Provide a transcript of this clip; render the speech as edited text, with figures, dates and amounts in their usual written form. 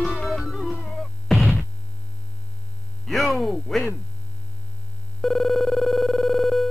You win!